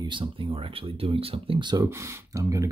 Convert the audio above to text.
You something or actually doing something. So I'm going to